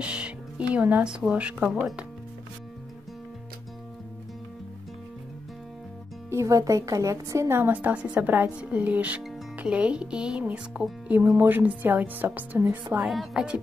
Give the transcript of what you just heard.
И у нас ложка вот. И в этой коллекции нам осталось собрать лишь клей и миску. И мы можем сделать собственный слайм. А теперь